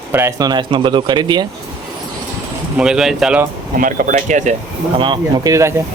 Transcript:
પ્રાઇસનો નાઇસનો બધું કરી દઈએ. મુકેશભાઈ, ચાલો, અમારા કપડાં ક્યાં છે? આમાં મૂકી દીધા છે.